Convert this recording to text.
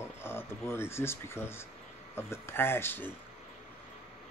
The world exists because of the passion.